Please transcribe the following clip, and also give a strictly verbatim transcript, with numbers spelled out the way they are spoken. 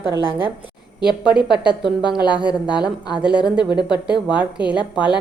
பெறலாங்க. எப்படிப்பட்ட துன்பங்களாக இருந்தாலும் அதிலிருந்து விடுபட்டு வாழ்க்கையில் பல.